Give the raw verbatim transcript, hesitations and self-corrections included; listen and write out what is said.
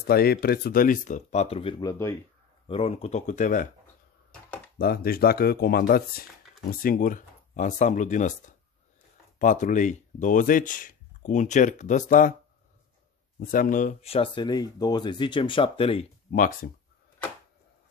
Asta e prețul de listă, patru virgulă doi ron cu tot cu T V A. Da? Deci dacă comandați un singur ansamblu din ăsta, patru lei douăzeci, cu un cerc de ăsta înseamnă șase lei douăzeci, zicem șapte lei maxim.